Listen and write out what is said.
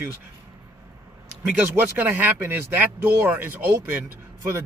Because what's going to happen is that door is opened for the